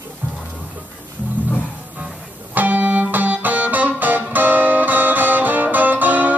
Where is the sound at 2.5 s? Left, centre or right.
Right.